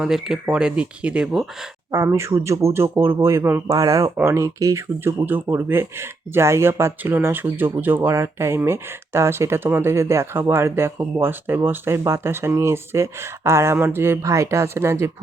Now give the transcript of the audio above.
তোমাদেরকে পরে দেখিয়ে দেব। আমি সূর্য পুজো করব এবং পাড়ার অনেকেই সূর্য পুজো করবে। জায়গা পাচ্ছিল না সূর্য পুজো করার টাইমে, তা সেটা তোমাদেরকে দেখাবো। আর দেখো বস্তায় বস্তায় বাতাসা নিয়ে এসছে। আর আমার যে ভাইটা আছে না, যে।